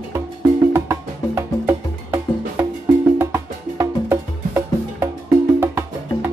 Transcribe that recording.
(no speech)